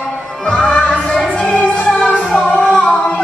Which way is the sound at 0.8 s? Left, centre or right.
Left.